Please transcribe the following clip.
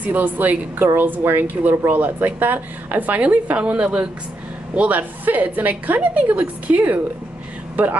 See those like girls wearing cute little bralettes like that. I finally found one that looks, well, that fits, and I kind of think it looks cute. But